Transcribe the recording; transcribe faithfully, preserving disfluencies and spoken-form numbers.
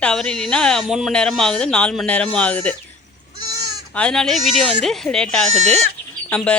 Tower இல்லைன்னா மூணு மணி நேரம் ஆகுது, நாலு மணி நேரமும் ஆகுது. அதனாலே வீடியோ வந்து லேட் ஆகுது. நம்ம.